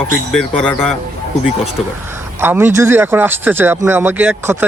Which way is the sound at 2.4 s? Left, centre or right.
Centre.